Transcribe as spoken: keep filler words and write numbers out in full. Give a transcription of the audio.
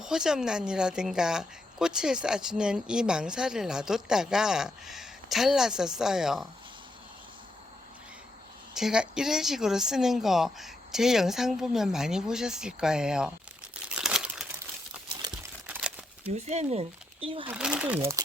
호접란이라든가 꽃을 싸주는 이 망사를 놔뒀다가 잘라서 써요. 제가 이런 식으로 쓰는 거 제 영상 보면 많이 보셨을 거예요. 요새는 이 화분도 예뻐.